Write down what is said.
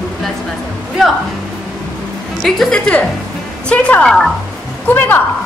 놀라지 마세요. 무려 맥주 세트 7,900원.